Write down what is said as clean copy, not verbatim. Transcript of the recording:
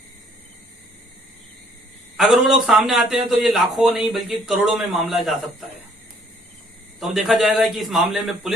अगर वो लोग सामने आते हैं तो ये लाखों नहीं बल्कि करोड़ों में मामला जा सकता है। तो अब देखा जाएगा कि इस मामले में पुलिस।